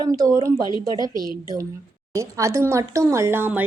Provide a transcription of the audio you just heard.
தோறும் வழிபட வேண்டும். அது மட்டும் அல்லாமல்.